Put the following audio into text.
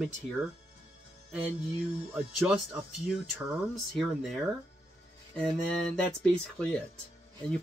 Here, and you adjust a few terms here and there, and then that's basically it. And you